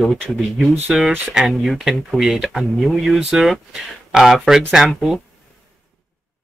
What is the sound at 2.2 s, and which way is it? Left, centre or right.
Speech, centre.